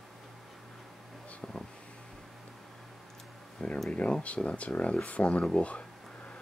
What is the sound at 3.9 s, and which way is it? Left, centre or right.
Speech, left.